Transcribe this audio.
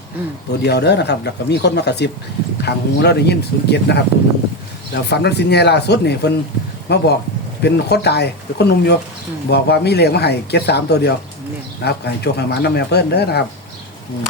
ตัวเดียวเด้อนะครับ แล้วก็มีคนมากระซิบข้างหูเราได้ยิน07นะครับตัวหนึงแล้วฝันวันสินใหญ่ล่าสุดนี่เพิ่นมาบอกเป็นคนตายเป็นคนหนุ่มอยู่บอกว่ามีเลขมาให้73ตัวเดียว เนี่ย นะครับให้โชคให้หมานำแม่เพิ่นเด้อนะครับ